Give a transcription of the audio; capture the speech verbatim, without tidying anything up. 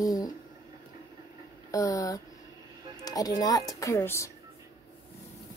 Uh, I did not curse.